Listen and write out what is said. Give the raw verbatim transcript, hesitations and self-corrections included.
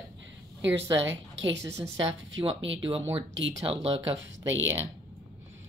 Here's the cases and stuff. If you want me to do a more detailed look of the uh,